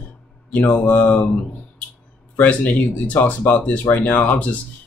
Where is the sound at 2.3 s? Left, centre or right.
Left.